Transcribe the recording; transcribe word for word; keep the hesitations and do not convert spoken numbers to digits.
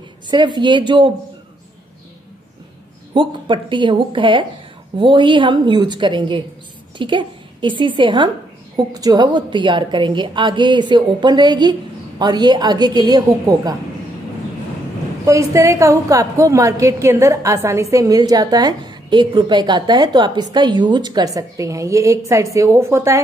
सिर्फ ये जो हुक पट्टी है, हुक है, वो ही हम यूज करेंगे, ठीक है। इसी से हम हुक जो है वो तैयार करेंगे। आगे इसे ओपन रहेगी और ये आगे के लिए हुक होगा। तो इस तरह का हुक आपको मार्केट के अंदर आसानी से मिल जाता है, एक रुपए का आता है, तो आप इसका यूज कर सकते हैं। ये एक साइड से ऑफ होता है।